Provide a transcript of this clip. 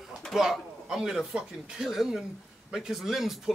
But I'm gonna fucking kill him and make his limbs pull.